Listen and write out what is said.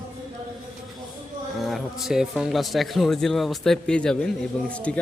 আর হচ্ছে ফ্রন্ট গ্লাসটা এখন অরিজিনাল অবস্থায় পেয়ে যাবেন এবং স্টিকার।